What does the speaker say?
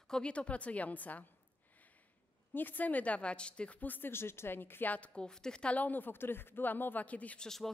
Kobieto pracująca, nie chcemy dawać tych pustych życzeń, kwiatków, tych talonów, o których była mowa kiedyś w przeszłości.